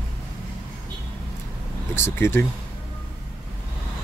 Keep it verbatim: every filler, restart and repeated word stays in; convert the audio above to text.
Executing.